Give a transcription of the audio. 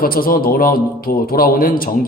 거쳐서 돌아오는 전기.